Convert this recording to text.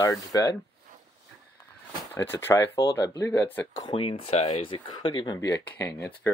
Large bed. It's a trifold. I believe that's a queen size. It could even be a king. It's